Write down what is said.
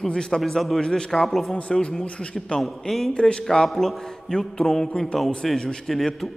Os estabilizadores da escápula vão ser os músculos que estão entre a escápula e o tronco, então, ou seja, o esqueleto.